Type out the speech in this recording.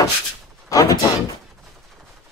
All the time.